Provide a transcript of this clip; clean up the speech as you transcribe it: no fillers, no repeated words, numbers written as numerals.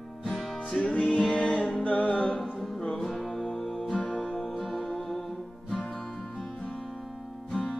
Till the end of the road.